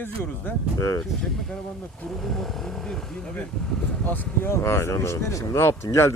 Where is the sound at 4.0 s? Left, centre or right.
Left.